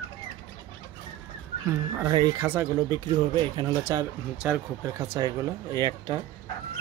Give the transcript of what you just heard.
আর এই খাঁচাগুলো বিক্রি হবে। এখানে হলো চার খোপের খাঁচা এগুলো, এই একটা।